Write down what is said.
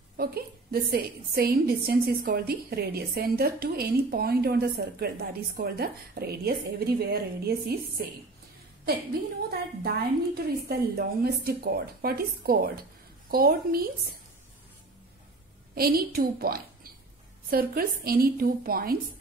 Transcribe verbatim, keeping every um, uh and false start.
Okay, the same, same distance is called the radius. Center to any point on the circle, that is called the radius. Everywhere radius is same. Then we know that diameter is the longest chord. What is chord? Chord means any two point. Circles any two points.